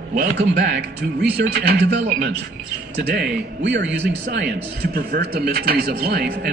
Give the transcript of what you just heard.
Welcome back to Research and Development. Today, we are using science to pervert the mysteries of life and